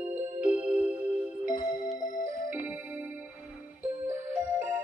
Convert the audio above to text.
(no speech)